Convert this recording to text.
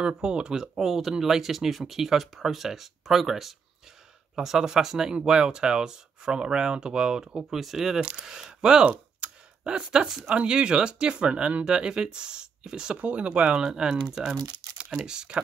Report with all the latest news from Keeco's progress, plus other fascinating whale tales from around the world. Well, that's unusual. That's different. And if it's supporting the whale and it's